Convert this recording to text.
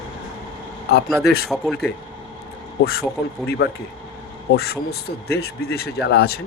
আপনাদের সকলকে ও সকল পরিবারকে ও সমস্ত দেশ বিদেশে যারা আছেন।